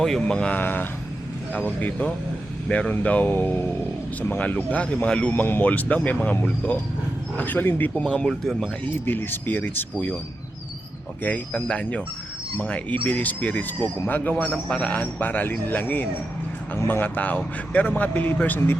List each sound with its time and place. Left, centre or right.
0.2 s speech: centre
0.5 s speech: left
2.6 s speech: centre
5.3 s speech: left
7.3 s speech: left
8.0 s speech: centre
8.3 s speech: centre
9.0 s speech: left
11.2 s speech: centre